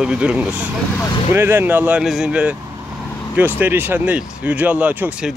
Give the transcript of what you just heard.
Bir durumdur. Bu nedenle Allah'ın izniyle gösterişen değil, Yüce Allah'ı çok sevdiğim.